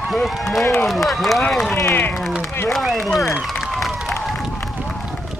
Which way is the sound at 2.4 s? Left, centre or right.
Left.